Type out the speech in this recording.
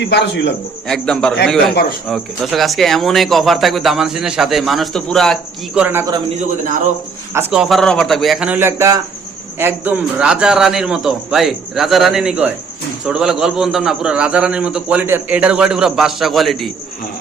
1200 লাগবে। একদম 1200 নাকি ভাই? একদম 1200। ওকে দর্শক, আজকে এমন এক অফার থাকবে দামান সিনের সাথে, মানুষ তো পুরা কি করে না করে আমি নিজে কইতে না, আরো আজকে অফারের অফার থাকবে। এখানে হলো একটা একদম রাজা রানীর মতো, ভাই রাজা রানী নি কয়, ছোটবেলা গল্প শুনতাম না, পুরো রাজা রানীর মতো কোয়ালিটি, আর এটার কোয়ালিটি পুরো বাদশা কোয়ালিটি।